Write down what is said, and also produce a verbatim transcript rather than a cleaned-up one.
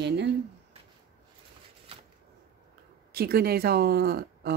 얘는 기근에서.